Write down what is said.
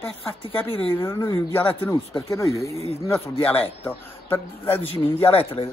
Per farti capire noi il dialetto nostro, perché noi il nostro dialetto, la diciamo in dialetto.